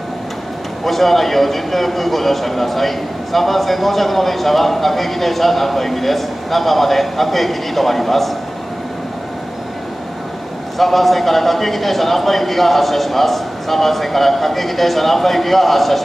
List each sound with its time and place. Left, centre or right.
0.8 s a man's voice: centre
10.8 s a man's voice: centre